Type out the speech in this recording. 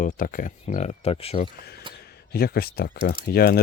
Таке. Так що якось так. Я не